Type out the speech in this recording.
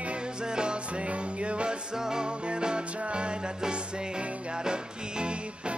And I'll sing you a song, and I'll try not to sing out of key.